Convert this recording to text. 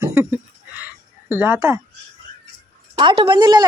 ಜಾತ ಆಟೋ ಬಂದಿಲ್ಲಲ್ಲ.